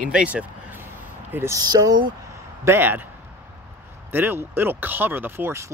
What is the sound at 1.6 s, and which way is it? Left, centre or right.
Speech, right.